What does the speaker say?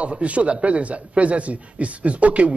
It shows that presidency is okay with.